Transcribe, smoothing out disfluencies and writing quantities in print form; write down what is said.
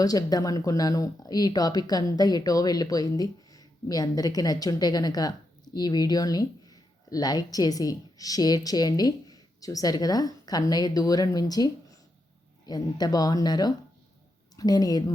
చెప్దామనుకున్నాను, ఈ టాపిక్ అంతా ఎటో వెళ్ళిపోయింది. మీ అందరికీ నచ్చుంటే కనుక ఈ వీడియోని లైక్ చేసి షేర్ చేయండి. చూసారు కదా కన్నయ్య దూరం నుంచి ఎంత బాగున్నారో. నేను.